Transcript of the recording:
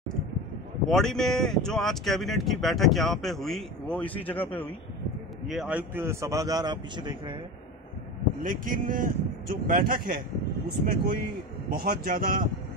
पौड़ी में जो आज कैबिनेट की बैठक यहाँ पे हुई वो इसी जगह पे हुई। ये आयुक्त सभागार आप पीछे देख रहे हैं, लेकिन जो बैठक है उसमें कोई बहुत ज़्यादा